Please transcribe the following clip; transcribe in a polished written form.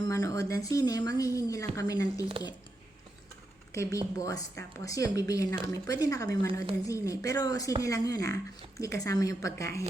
Manood ng sine, manghihingi lang kami ng ticket kay Big Boss. Tapos yun, bibigyan na kami. Pwede na kami manood ng sine. Pero sine lang yun ah. Hindi kasama yung pagkain.